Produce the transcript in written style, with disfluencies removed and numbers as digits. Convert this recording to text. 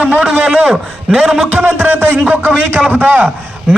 3,000, నేను ముఖ్యమంత్రి అయితే ఇంకొక 1000 కలుపుతా.